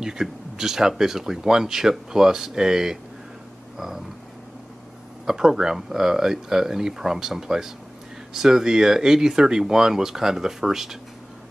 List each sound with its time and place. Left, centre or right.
0.0 s speech: centre
3.7 s a sound: centre
5.2 s speech: centre